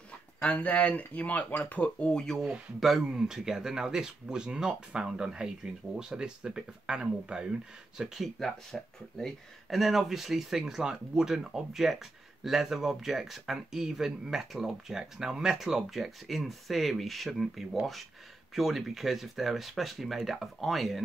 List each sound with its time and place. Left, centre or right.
0.6 s speech: left
3.0 s speech: centre
8.4 s speech: centre